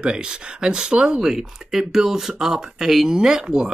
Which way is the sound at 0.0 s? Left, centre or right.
Centre.